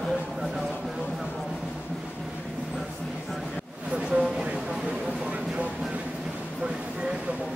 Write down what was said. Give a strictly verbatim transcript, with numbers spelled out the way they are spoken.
Dosta da upoznamo Krista Sina. Koji je svijetom.